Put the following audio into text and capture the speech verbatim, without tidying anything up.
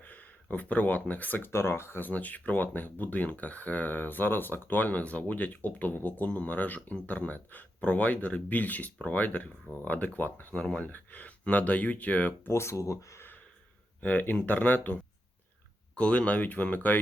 В приватних секторах, значить, в приватних будинках е, зараз актуально заводять оптоволоконну мережу інтернет. Провайдери, більшість провайдерів адекватних, нормальних, надають е, послугу е, інтернету, коли навіть вимикають.